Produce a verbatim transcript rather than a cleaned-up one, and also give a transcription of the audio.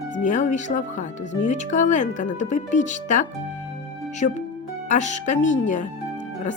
Змія увійшла в хату. Зміючка Оленка, натопи піч так, щоб аж каміння.